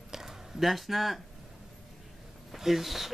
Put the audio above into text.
That's not. It's.